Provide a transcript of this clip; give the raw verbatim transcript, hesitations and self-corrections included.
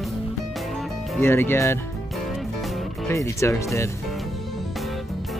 Yet again, completely toasted.